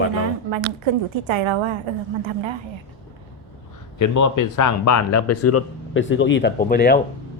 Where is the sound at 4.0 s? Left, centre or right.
Left; by 7.0 s centre.